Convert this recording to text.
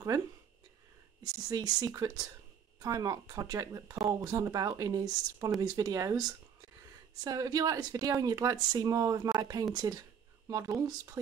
This is the secret Primarch project that Paul was on about in one of his videos. So if you like this video and you'd like to see more of my painted models, please.